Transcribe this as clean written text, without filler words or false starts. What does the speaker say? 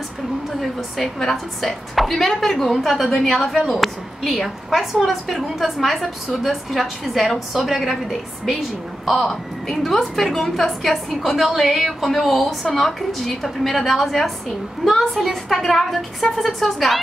As perguntas eu e você, que vai dar tudo certo. Primeira pergunta da Daniela Veloso. Lia, quais foram as perguntas mais absurdas que já te fizeram sobre a gravidez? Beijinho. Ó, tem duas perguntas que assim, quando eu leio, quando eu ouço, eu não acredito. A primeira delas é assim: nossa, Lia, você tá grávida, o que você vai fazer com seus gatos?